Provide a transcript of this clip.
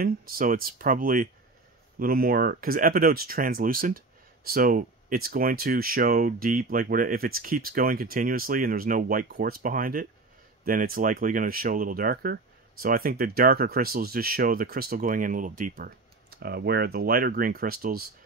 So it's probably a little more, because epidote's translucent, so it's going to show deep, like what if it keeps going continuously and there's no white quartz behind it, then it's likely going to show a little darker. So I think the darker crystals just show the crystal going in a little deeper, where the lighter green crystals